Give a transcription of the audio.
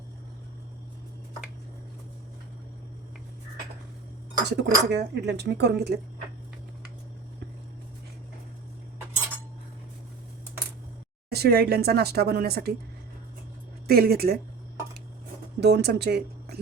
असे तुकडे सगळ्या इडल्यांचे मी करून घेतले. शिळ्या इडल्यांचा नाश्ता बनवण्यासाठी तेल घेतले, 2 चमचे.